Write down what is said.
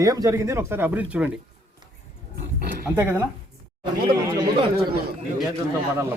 ఏం జరిగింది అని ఒకసారి అభివృద్ధి చూడండి, అంతే కదనా?